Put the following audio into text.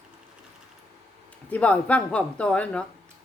ที่บอกให้ฟังพร้อมต่อนั่นเนาะ